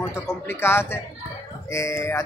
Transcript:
Molto complicate e.